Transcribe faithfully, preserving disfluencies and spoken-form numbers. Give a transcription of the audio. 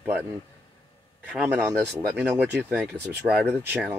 Button. Comment on this. Let me know what you think and subscribe to the channel.